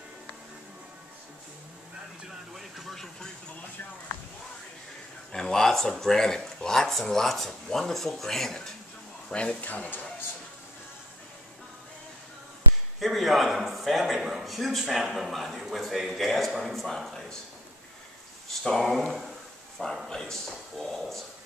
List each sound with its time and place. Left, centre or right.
2.5 s a man's voice: centre
5.3 s speech: centre
9.3 s speech: left
9.7 s speech: left
13.0 s a man's voice: centre
18.6 s a man's voice: centre
20.1 s speech: centre